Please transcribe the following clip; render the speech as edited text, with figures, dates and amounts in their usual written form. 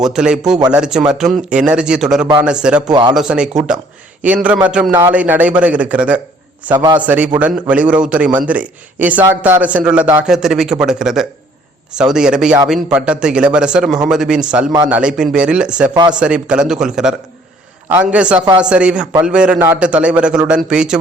ஒத்துழைப்பு, வளர்ச்சி மற்றும் எனர்ஜி தொடர்பான சிறப்பு ஆலோசனை கூட்டம் இன்று மற்றும் நாளை நடைபெற இருக்கிறது. சபா ஷரீஃபுடன் வெளியுறவுத்துறை மந்திரி இசாக் தார் சென்றுள்ளதாக தெரிவிக்கப்படுகிறது. சவுதி அரேபியாவின் பட்டத்து இளவரசர் முகமது பின் சல்மான் அழைப்பின் பேரில் ஷெபாஸ் ஷெரீப் கலந்து கொள்கிறார். அங்கு சஃபா ஷரீப் பல்வேறு நாட்டு தலைவர்களுடன் பேச்சு.